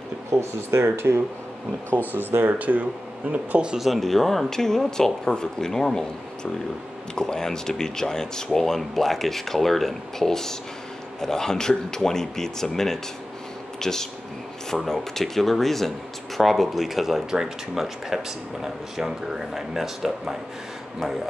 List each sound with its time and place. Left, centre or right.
0.3 s speech: right
2.1 s speech: right
3.8 s speech: centre